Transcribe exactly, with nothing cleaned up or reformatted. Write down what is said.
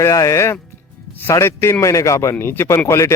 आहे साडेतीन महिने गाभण. हिची पण क्वालिटी.